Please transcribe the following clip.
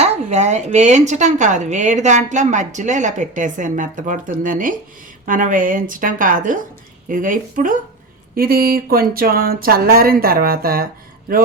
వేయించటం కాదు, వేడి దాంట్లో మధ్యలో ఇలా పెట్టేసాను, మెత్తపడుతుందని మనం వేయించటం కాదు. ఇదిగో ఇప్పుడు ఇది కొంచెం చల్లారిన తర్వాత.